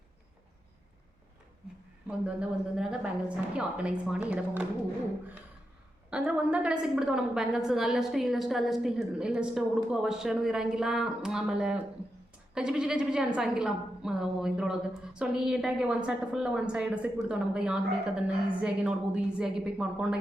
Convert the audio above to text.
ಒಂದೊಂದು ಒಂದೊಂದ್ರಾಗ ಬ್ಯಾಂಗಲ್ಸ್ ಹಾಕಿ ಆರ್ಗನೈಸ್ ಮಾಡಿ ಇಡಬಹುದು. ಅಂದ್ರೆ ಒಂದೇ ಕಡೆ ಸಿಕ್ಬಿಡ್ತಾವೆ ನಮ್ಗೆ ಬ್ಯಾಂಗಲ್ಸ್. ಅಲ್ಲಷ್ಟು ಇಲ್ಲಷ್ಟು ಅಲ್ಲಷ್ಟು ಇಲ್ಲಷ್ಟು ಹುಡುಕೋ ಅವಶ್ಯನೂ ಇರಂಗಿಲ್ಲ. ಆಮೇಲೆ ಗಜಿಬಿಜಿ ಗಜಿಬಿಜಿ ಅನ್ಸಂಗಿಲ್ಲ ಇದ್ರೊಳಗೆ. ಸೊ ನೀಟಾಗಿ ಒಂದು ಸೆಟ್ ಫುಲ್ ಒಂದು ಸೈಡ್ ಸಿಕ್ಬಿಡ್ತಾವೆ ನಮ್ಗೆ. ಯಾವ್ದು ಬೇಕು ಅದನ್ನು ಈಸಿಯಾಗಿ ನೋಡ್ಬೋದು, ಈಸಿಯಾಗಿ ಪಿಕ್ ಮಾಡ್ಕೊಂಡು.